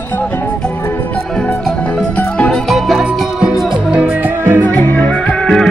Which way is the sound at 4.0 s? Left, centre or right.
Right.